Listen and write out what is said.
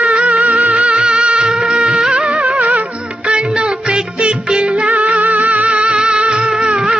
കണ്ണു പെട്ടിട്ടില്ല.